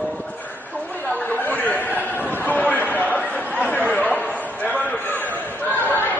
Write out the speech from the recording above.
동물이라고요? 동물입니다. 보세요. 네 발로.